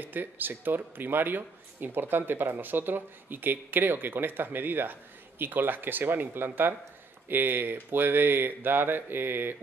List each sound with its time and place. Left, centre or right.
0.0 s speech: right